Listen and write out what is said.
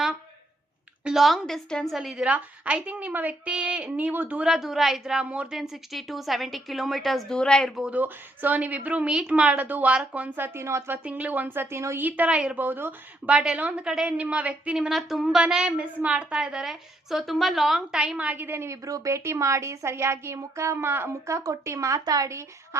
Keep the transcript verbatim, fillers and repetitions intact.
Long distance ಅಲ್ಲಿ ಇದ್ದೀರಾ. I think ನಿಮ್ಮ ವ್ಯಕ್ತಿ ನೀವು ದೂರ ದೂರ ಇದ್ದೀರಾ, more than sixty to seventy kilometers ದೂರ ಇರ್ಬೋದು. ಸೊ ನೀವಿಬ್ರು ಮೀಟ್ ಮಾಡೋದು ವಾರಕ್ಕೆ ಒಂದ್ಸತಿನೋ ಅಥವಾ ತಿಂಗ್ಳಿಗೆ ಒಂದ್ಸತಿನೋ ಈ ಥರ ಇರ್ಬೋದು. ಬಟ್ ಎಲ್ಲೊಂದು ಕಡೆ ನಿಮ್ಮ ವ್ಯಕ್ತಿ ನಿಮ್ಮನ್ನ ತುಂಬಾನೇ ಮಿಸ್ ಮಾಡ್ತಾ ಇದ್ದಾರೆ. ಸೊ ತುಂಬ ಲಾಂಗ್ ಟೈಮ್ ಆಗಿದೆ ನೀವಿಬ್ರು ಭೇಟಿ ಮಾಡಿ, ಸರಿಯಾಗಿ ಮುಖ ಮಾ ಮುಖ ಕೊಟ್ಟು ಮಾತಾಡಿ.